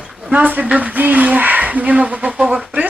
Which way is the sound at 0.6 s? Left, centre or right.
Right.